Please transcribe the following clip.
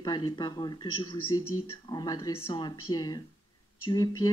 Pas les paroles que je vous ai dites en m'adressant à Pierre. Tu es Pierre.